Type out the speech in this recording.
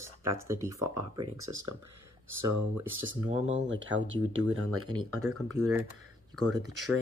That's the default operating system. So it's just normal, like how you would do it on like any other computer. You go to the tray.